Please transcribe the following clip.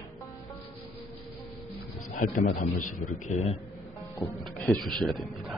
그래서 할 때마다 한 번씩 이렇게 꼭 이렇게 해 주셔야 됩니다.